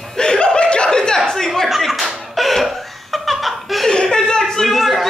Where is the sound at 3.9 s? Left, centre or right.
Centre.